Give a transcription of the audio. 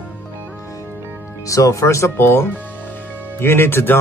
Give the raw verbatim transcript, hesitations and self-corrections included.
So first of all, you need to download.